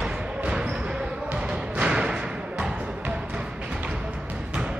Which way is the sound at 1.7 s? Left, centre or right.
Right.